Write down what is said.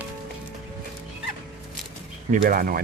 มีเวลาน้อย